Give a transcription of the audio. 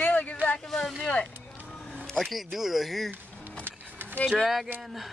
Get back and let him do it. I can't do it right here. Dragon.